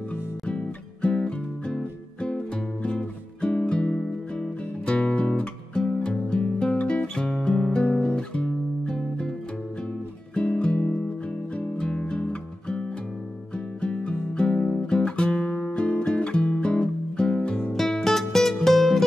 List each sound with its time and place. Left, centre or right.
0.5 s music: left
7.9 s guitar: left
8.2 s guitar: centre
10.3 s music: left
17.7 s music: centre